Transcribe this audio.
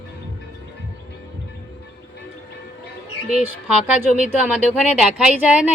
বেশ ফাঁকা জমি তো আমাদের ওখানে দেখাই যায় না।